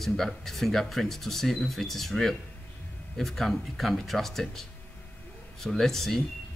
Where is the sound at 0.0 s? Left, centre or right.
Centre.